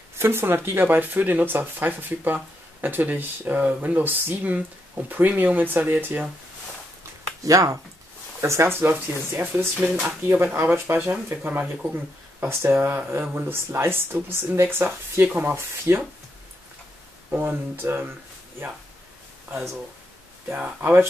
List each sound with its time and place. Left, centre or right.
0.2 s speech: right
7.0 s a sound: right
8.4 s speech: right
11.4 s speech: centre
12.4 s speech: right
17.3 s speech: right
20.4 s speech: right